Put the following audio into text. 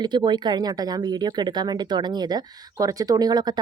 പോയി കഴിഞ്ഞാട്ടോ ഞാൻ വീഡിയോ ഒക്കെ എടുക്കാൻ വേണ്ടി തുടങ്ങിയത്. കുറച്ച് തുണികളൊക്കെ.